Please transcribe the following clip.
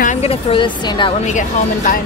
I'm gonna throw this stand out when we get home and buy